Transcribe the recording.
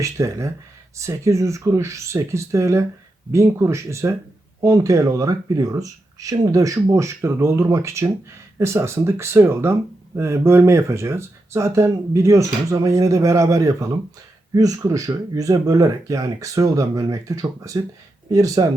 TL, 800 kuruş 8 TL, 1000 kuruş ise 10 TL olarak biliyoruz. Şimdi de şu boşlukları doldurmak için esasında kısa yoldan bölme yapacağız. Zaten biliyorsunuz ama yine de beraber yapalım. 100 kuruşu 100'e bölerek, yani kısa yoldan bölmek de çok basit. 1 sen.